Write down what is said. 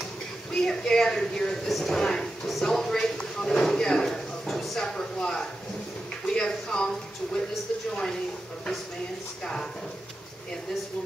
We have gathered here at this time to celebrate the coming together of two separate lives. We have come to witness the joining of this man, Scott, and this woman.